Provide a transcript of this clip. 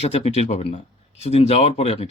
সাথে আপনি টের পাবেন না, কিছুদিন যাওয়ার পরে আপনি।